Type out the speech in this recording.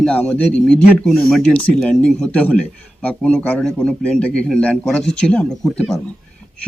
না আমাদের ইমিডিয়েট কোনো এমার্জেন্সি ল্যান্ডিং হতে হলে বা কোনো কারণে কোনো প্লেনটাকে এখানে ল্যান্ড করাতে চাইলে আমরা করতে পারবো।